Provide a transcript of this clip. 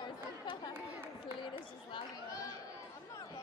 Selena's just laughing at me.